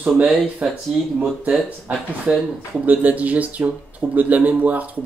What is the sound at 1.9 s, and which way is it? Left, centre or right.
Speech, right.